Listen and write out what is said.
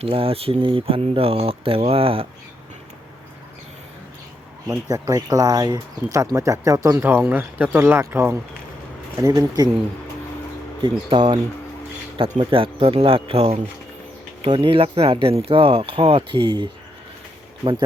ราชินีพันดอกแต่ว่า มันจะไกลๆผมตัดมาจากเจ้าต้นทองนะ เจ้าต้นรากทอง อันนี้เป็นกิ่งตอน ตัดมาจากต้นรากทอง ตัวนี้ลักษณะเด่นก็ข้อถี่ มันจะ